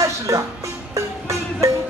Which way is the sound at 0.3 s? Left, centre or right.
Right.